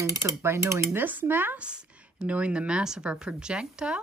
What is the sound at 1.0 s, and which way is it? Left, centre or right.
Speech, right.